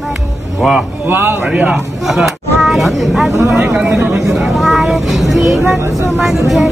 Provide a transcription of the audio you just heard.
वाह वाह, बढ़िया। भारत अभिनंदन भारत जीवन सुमन।